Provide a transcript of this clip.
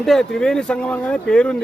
అంటే త్రివేణి సంగమంగానే పేరుంది.